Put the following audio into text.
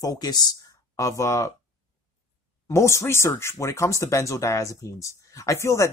Focus of most research when it comes to benzodiazepines. I feel that